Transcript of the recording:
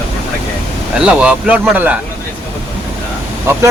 ಎಲ್ಲ ಅಪ್ಲೋಡ್ ಮಾಡಲ್ಲ, ಅಪ್ಲೋಡ್.